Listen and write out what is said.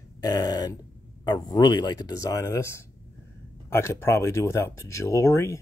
And I really like the design of this. I could probably do without the jewelry.